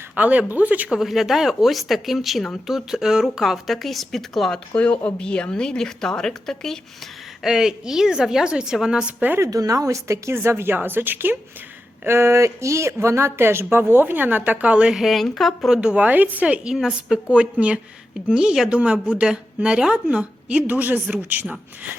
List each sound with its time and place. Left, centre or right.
0.2 s speech: right
0.9 s a woman's voice: centre
4.7 s a woman's voice: left
7.4 s a woman's voice: centre
9.4 s speech: right
10.3 s a woman's voice: right
10.8 s a woman's voice: right
12.0 s a woman's voice: right
14.9 s speech: centre
15.7 s a woman's voice: centre
16.0 s speech: right
16.7 s a woman's voice: centre
17.2 s a woman's voice: right